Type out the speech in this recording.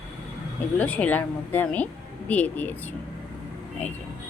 এগুলো সেলার মধ্যে আমি দিয়ে দিয়েছি। এই যে।